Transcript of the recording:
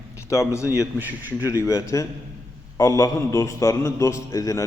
Kitabımızın 73. rivayeti, Allah'ın dostlarını dost edinelim.